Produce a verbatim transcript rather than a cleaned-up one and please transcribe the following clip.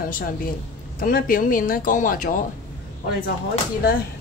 上邊，咁咧表面咧光滑咗，我哋就可以咧。